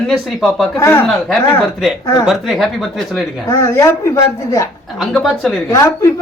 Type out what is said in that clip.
தன்யஸ்ரீ பாப்பாக்கு பிறந்த நாள், happy birthday. Birthday, happy birthday சொல்லிடுங்க. Happy birthday. அங்க பார்த்து சொல்லிருங்க. ஹாப்பி.